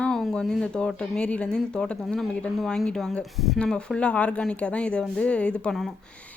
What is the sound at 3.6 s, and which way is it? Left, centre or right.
Speech, centre.